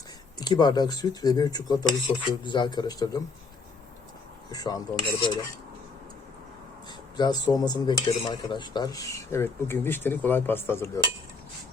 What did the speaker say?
2 bardak süt ve bir çikolatalı sosu güzel karıştırdım. Şu anda onları böyle biraz soğumasını beklerim arkadaşlar. Evet, bugün vişneli kolay pasta hazırlıyorum.